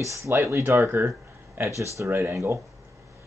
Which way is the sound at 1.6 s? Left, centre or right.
Right.